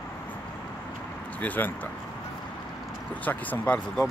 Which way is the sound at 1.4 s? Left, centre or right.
Left.